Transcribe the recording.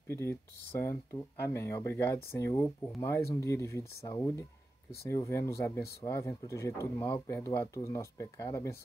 Espírito Santo. Amém. Obrigado, Senhor, por mais um dia de vida e saúde. Que o Senhor venha nos abençoar, venha proteger todo mal, perdoar todos os nossos pecados, abençoar.